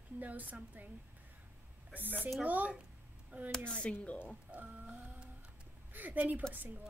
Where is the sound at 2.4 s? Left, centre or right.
Right.